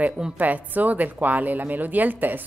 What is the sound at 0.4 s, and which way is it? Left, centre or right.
A woman's voice, right.